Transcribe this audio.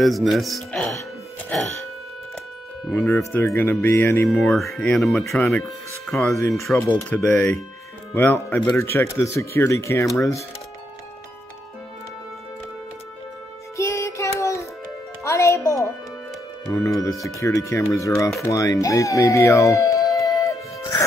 Business. I wonder if there are going to be any more animatronics causing trouble today. Well, I better check the security cameras. Security cameras unable. Oh no, the security cameras are offline. Maybe I'll...